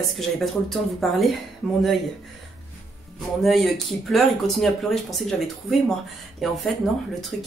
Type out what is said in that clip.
Parce que j'avais pas trop le temps de vous parler, mon œil qui pleure, il continue à pleurer, je pensais que j'avais trouvé moi. Et en fait non, le truc